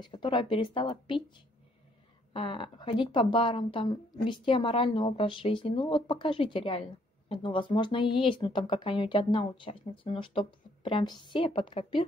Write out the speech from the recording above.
Которая перестала пить, ходить по барам, там, вести аморальный образ жизни. Ну вот покажите реально. Ну, возможно, и есть, ну там какая-нибудь одна участница, но чтоб прям все под копирку.